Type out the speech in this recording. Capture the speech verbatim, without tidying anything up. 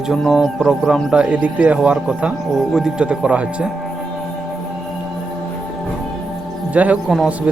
জন্য প্রোগ্রামটা এদিক দিয়ে হওয়ার কথা, ও ওই দিকটাতে করা হচ্ছে। যাই হোক, কোনো অসুবিধা।